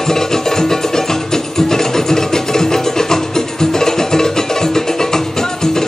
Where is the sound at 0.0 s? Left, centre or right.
Centre.